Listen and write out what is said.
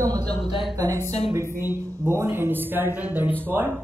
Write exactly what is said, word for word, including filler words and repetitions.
का मतलब होता है connection between bone and skeletal, that is called।